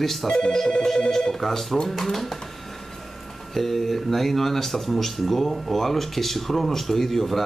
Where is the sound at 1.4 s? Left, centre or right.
Centre.